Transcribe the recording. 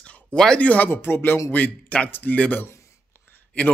Why do you have a problem with that label?